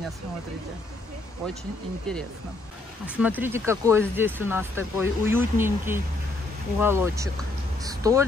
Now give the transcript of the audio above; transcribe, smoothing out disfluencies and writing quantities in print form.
Смотрите, очень интересно. Смотрите, какой здесь у нас такой уютненький уголочек. Столик.